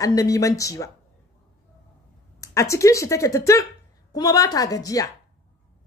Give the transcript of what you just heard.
Annamimanci ba. A cikin shi take tutur kuma ba ta gajiya.